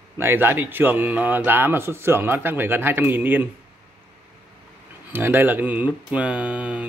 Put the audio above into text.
Này giá thị trường, nó giá mà xuất xưởng nó chắc phải gần 200.000 yên. Đây là cái nút.